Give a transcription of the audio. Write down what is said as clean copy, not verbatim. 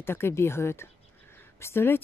Так и бегают. Представляете?